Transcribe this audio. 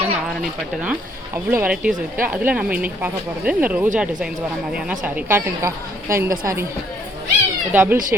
அந்த ஆரணி பட்டு தான். அவ்வளோ வெரைட்டிஸ் இருக்குது. அதில் நம்ம இன்றைக்கி பார்க்க போகிறது இந்த ரோஜா டிசைன்ஸ் வர மாதிரியான சாரீ. காட்டுங்கக்கா. இந்த சாரீ டபுள்.